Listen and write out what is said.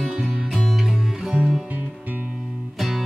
(no speech)